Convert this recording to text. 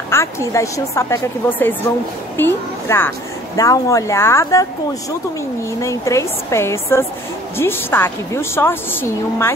Aqui da Estilo Sapeca que vocês vão pirar. Dá uma olhada, conjunto menina em três peças. Destaque, viu? Shortinho, mais